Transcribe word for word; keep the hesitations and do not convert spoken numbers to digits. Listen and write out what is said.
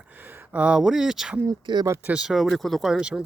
아, 우리 참깨밭에서 우리 구독과 영상.